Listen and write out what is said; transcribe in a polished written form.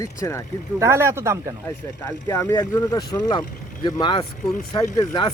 দিচ্ছে না কিন্তু। তাহলে এত দাম কেন? আচ্ছা, কালকে আমি একজনের কাছে শুনলাম যে মাছ কোন সাইডে যা।